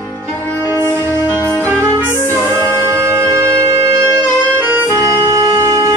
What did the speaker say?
(no speech)